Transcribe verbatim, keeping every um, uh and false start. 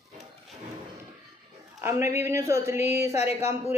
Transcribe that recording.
हमने भी न्यू सोच ली सारे काम पूरे।